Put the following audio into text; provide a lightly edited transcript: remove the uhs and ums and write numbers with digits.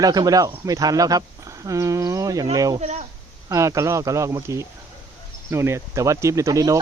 แล้วขึ้นไปแล้วไม่ทันแล้วครับอ๋ออย่างเร็ว กระรอกกระรอกเมื่อกี้ นู่นเนี่ยแต่ว่าจิ๊บในตัวนี้นก